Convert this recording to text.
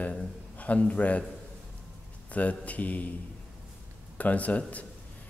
130 concert.